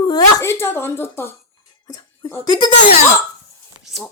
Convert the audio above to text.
일자도 안 줬다. 됐다.